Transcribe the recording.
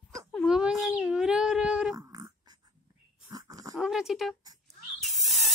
भुमो जाने, उब्रो उब्रो उब्रो उब्रो छिटो।